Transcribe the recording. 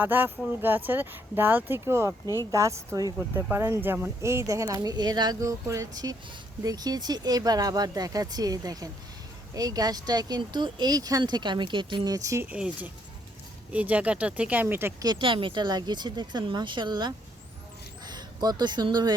গাঁদা ফুল গাছের ডাল থেকেও আপনি গাছ তৈরি করতে পারেন। যেমন এই দেখেন, আমি এর আগেও করেছি, দেখিয়েছি, এবার আবার দেখাচ্ছি। এই দেখেন, এই গাছটা কিন্তু এইখান থেকে আমি কেটে নিয়েছি। এই যে এই জায়গাটা থেকে আমি এটা কেটে আমি এটা লাগিয়েছি। দেখছেন মাশাআল্লাহ কত সুন্দর হয়ে।